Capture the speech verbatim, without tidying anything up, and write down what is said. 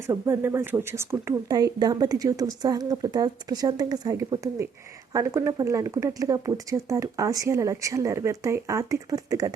శుభపరిణామాలు చోటు చేసుకుంటూ ఉంటాయి. దాంపత్య జీవితం ఉత్సాహంగా ప్రశాంతంగా సాగిపోతుంది. అనుకున్న పనులు అనుకున్నట్లుగా పూర్తి చేస్తారు. ఆశయాల లక్ష్యాలు నెరవేరుతాయి. ఆర్థిక పరిస్థితి గత.